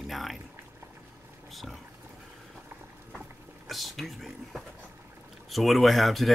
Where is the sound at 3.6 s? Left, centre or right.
Centre.